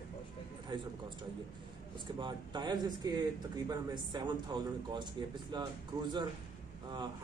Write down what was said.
2800 रुपये कॉस्ट आई है। उसके बाद टायर्स इसके तकरीबन हमें 7000 कॉस्ट किए। पिछला क्रूज़र।